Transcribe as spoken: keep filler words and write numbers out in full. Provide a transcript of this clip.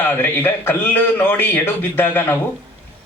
ಆದರೆ ಈಗ ಕಲ್ಲು ನೋಡಿ ಎಡು ಬಿದ್ದಾಗ ನಾವು.